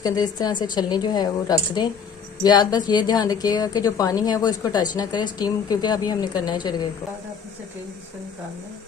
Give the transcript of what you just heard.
इसके अंदर इस तरह से छलनी जो है वो रख दें। याद बस ये ध्यान रखिएगा कि जो पानी है वो इसको टच ना करे स्टीम, क्योंकि अभी हमने करना है चरगई को। आपने स्टीम इसको निकालना है।